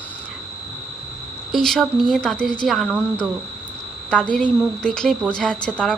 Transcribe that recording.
এইসব নিয়ে তাদের যে আনন্দ, তাদের এই মুখ দেখলেই বোঝা যাচ্ছে তারা।